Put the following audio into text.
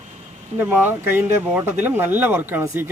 ഇതിന്റെ കൈയിന്റെ ബോട്ടത്തിലും നല്ല വർക്കാണ്.